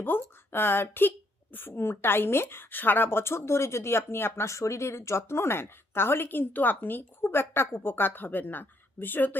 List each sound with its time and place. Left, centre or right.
0.0 s a woman's voice: left
4.4 s a woman's voice: left